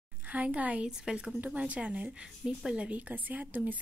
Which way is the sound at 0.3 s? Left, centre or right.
Right.